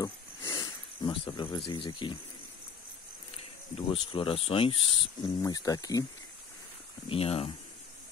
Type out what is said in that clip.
Vou mostrar pra vocês aqui duas florações. Uma está aqui, a minha.